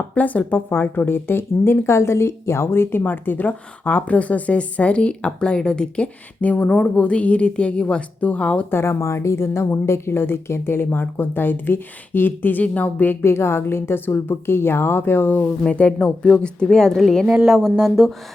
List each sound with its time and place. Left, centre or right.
0.1 s speech: left
0.9 s a woman's voice: left
2.6 s a woman's voice: left
3.0 s a woman's voice: left; by 6.1 s centre
6.4 s speech: left
6.7 s a woman's voice: left
8.7 s a woman's voice: left
13.2 s a woman's voice: left
15.4 s a woman's voice: left
17.2 s speech: centre